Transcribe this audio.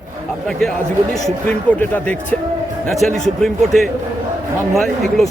আপনাকে আজ বলি, সুপ্রিম কোর্ট এটা দেখছে। ন্যাচারালি সুপ্রিম কোর্টে মামলায় এগুলো।